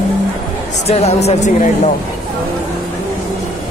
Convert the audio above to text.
Still I'm searching right now.